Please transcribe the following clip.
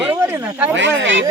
बरोबर आहे ना? काय?